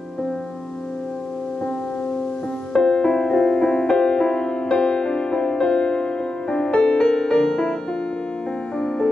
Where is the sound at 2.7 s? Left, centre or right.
Centre.